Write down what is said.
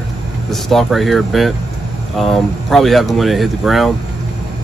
The stalk right here bent. Probably happened when it hit the ground.